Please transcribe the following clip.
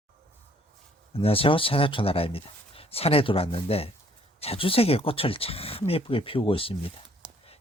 안녕하세요. 산야초나라입니다. 산에 들어왔는데 자주색의 꽃을 참 예쁘게 피우고 있습니다.